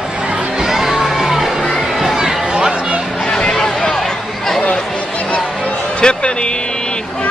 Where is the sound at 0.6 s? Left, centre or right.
Centre.